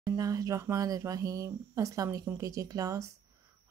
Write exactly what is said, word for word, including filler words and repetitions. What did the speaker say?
Bismillahirrahmanirrahim. Assalamu alaikum K G class.